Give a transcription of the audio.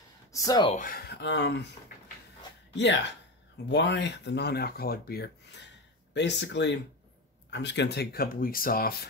So, yeah, why the non-alcoholic beer? Basically, I'm just going to take a couple weeks off.